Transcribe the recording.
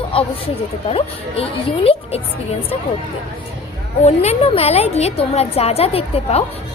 অবশ্যই যেতে পারো এই ইউনিক এক্সপিরিয়েন্সটা করতে। অন্যান্য মেলায় গিয়ে তোমরা যা যা দেখতে পাও।